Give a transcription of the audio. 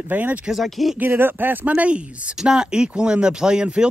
Advantage because I can't get it up past my knees. It's not equaling the playing field.